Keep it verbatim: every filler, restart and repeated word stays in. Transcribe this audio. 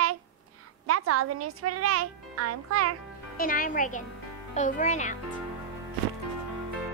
That's all the news for today. I'm Claire. And I'm Reagan. Over and out.